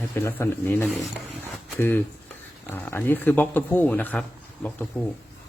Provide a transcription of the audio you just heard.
ให้เป็นลักษณะนี้นั่นเองนะครับคือ อันนี้คือบล็อกตัวผู้นะครับบล็อกตัวผู้